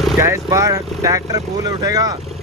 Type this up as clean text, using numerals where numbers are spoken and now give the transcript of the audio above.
क्या इस बार ट्रैक्टर फूल उठेगा?